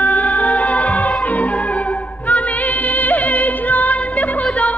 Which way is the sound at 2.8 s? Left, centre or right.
Left.